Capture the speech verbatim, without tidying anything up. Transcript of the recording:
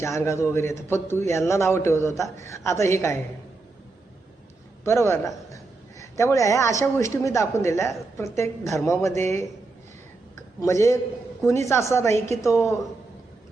अंगात वगैरे येतं, पण तू यांना नावं ठेवत होता, आता हे काय आहे? बरोबर ना? त्यामुळे ह्या अशा गोष्टी मी दाखवून दिल्या. प्रत्येक धर्मामध्ये म्हणजे कुणीच असा नाही की तो.